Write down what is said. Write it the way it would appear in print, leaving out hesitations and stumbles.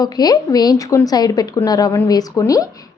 Okay, వేయించుకుని side పెట్టుకున్న రవ్వను వేసుకొని.